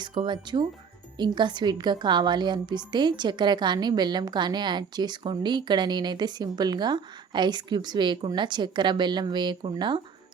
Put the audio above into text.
చేసుకోవచ్చు. ఇంకా స్వీట్గా కావాలి అనిపిస్తే చక్కెర కానీ బెల్లం కానీ యాడ్ చేసుకోండి. ఇక్కడ నేనైతే సింపుల్గా ఐస్ క్యూబ్స్ వేయకుండా, చక్కెర బెల్లం వేయకుండా.